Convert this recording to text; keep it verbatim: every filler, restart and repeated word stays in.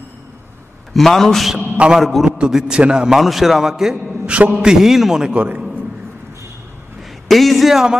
মানুষ আমার গুরুত্ব দিচ্ছে না, মানুষের আমাকে শক্তিহীন মনে করে। এই যে আমার।